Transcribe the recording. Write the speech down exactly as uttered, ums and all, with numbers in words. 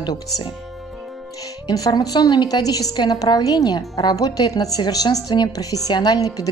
Продукции. Информационно-методическое направление работает над совершенствованием профессиональной.